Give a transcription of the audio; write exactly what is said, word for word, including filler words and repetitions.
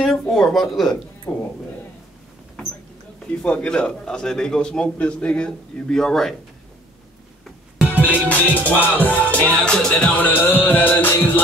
Here for? About to look. Come on, man. He fuck it up. I said, they go smoke this nigga, you be all right. Make big guala, and I put that on the hood, other niggas.